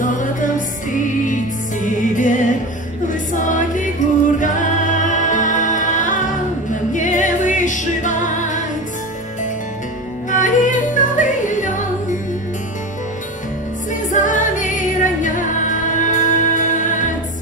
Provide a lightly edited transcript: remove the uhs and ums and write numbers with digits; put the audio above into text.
Золотом спить себе высокий курган, мне вышивать оливковый лен, слезами ронять.